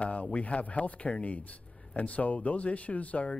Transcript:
We have healthcare needs. And so those issues are